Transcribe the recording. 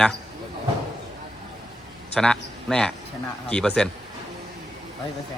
นะ ชนะแน่ ชนะครับ กี่เปอร์เซ็นต์ 100%